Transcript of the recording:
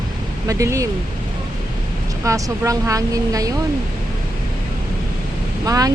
Madilim. Tsaka sobrang hangin ngayon. Mahangin.